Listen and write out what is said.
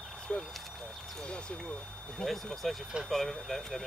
Suave. Ouais. Bien ce mot. Ouais, c'est pour ça que j'ai fait encore la même.